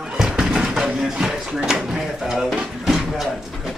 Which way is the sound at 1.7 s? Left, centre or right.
Centre.